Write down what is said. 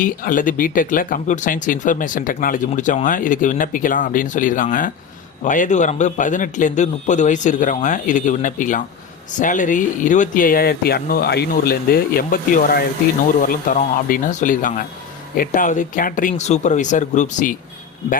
அல்லது பிடெக்கில் computer science, information technology முடித்தவங்க இதுக்கு விண்ணப்பிக்கலாம் அப்படின்னு சொல்லியிருக்காங்க. வயது வரம்பு 18லேருந்து 30 வயசு இருக்கிறவங்க இதுக்கு விண்ணப்பிக்கலாம். சேலரி 25,500லேருந்து 81,100 வரலும் தரோம் அப்படின்னு சொல்லியிருக்காங்க. எட்டாவது catering supervisor group C.